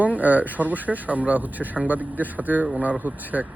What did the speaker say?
এবং সর্বশেষ আমরা হচ্ছে সাংবাদিকদের সাথে ওনার হচ্ছে।